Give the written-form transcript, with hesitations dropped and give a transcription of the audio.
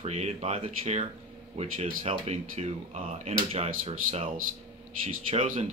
Created by the chair, which is helping to energize her cells. She's chosen